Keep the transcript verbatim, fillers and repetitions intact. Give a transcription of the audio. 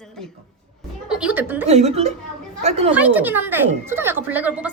그니까. 어, 이것도 예쁜데? 야, 이거 예쁜데? 깔끔하고. 화이트긴 한데 어. 소정이 아까 블랙으로 뽑았.